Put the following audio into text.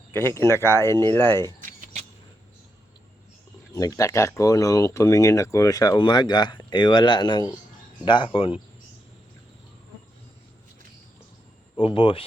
Kasi kinakain nila eh. Nagtaka ko nung tumingin ako sa umaga, eh wala nang dahon. Ubos.